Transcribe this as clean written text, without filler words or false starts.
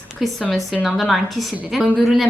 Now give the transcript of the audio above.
Kış sömestrından dönen kişilerin öngörülemeyen